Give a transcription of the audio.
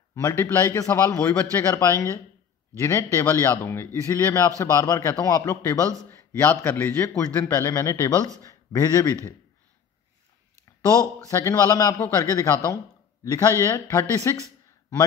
Multiply के सवाल वही बच्चे कर पाएंगे जिन्हें टेबल याद होंगे, इसीलिए मैं आपसे बार बार कहता हूँ आप लोग टेबल्स याद कर लीजिए। कुछ दिन पहले मैंने टेबल्स भेजे भी थे। तो सेकंड वाला मैं आपको करके दिखाता हूँ। लिखा यह है 36।